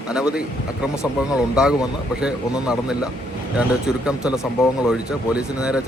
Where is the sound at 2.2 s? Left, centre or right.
Centre.